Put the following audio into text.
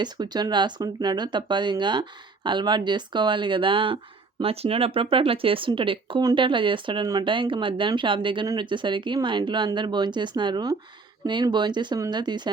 కూర్చొని రాసుకుంటున్నాడు. తప్పదు ఇంకా అలవాటు చేసుకోవాలి కదా. మా చిన్నోడు అప్పుడప్పుడు అట్లా చేస్తుంటాడు, ఎక్కువ ఉంటే అట్లా చేస్తాడనమాట. ఇంకా మధ్యాహ్నం షాప్ దగ్గర నుండి వచ్చేసరికి మా ఇంట్లో అందరు భోంచేసినారు. నేను భోంచేసే ముందర తీసాను.